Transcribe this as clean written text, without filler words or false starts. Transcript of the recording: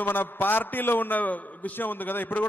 మన పార్టీలో ఉన్న విషయం ఉంది కదా, ఇప్పుడు కూడా.